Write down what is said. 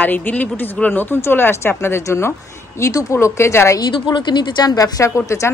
আর এই দিল্লি বুটিক্সগুলো নতুন চলে আসছে আপনাদের জন্য ঈদ উপলক্ষে। যারা ঈদ উপলক্ষে নিতে চান, ব্যবসা করতে চান,